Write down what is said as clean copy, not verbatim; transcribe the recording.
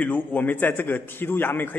比如，我们在这个提督衙门可。